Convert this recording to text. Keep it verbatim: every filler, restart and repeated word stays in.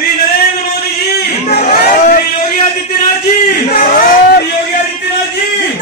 Shri Narendra Modi ji, Shri Yogi Adityanath ji, Shri Yogi Adityanath ji.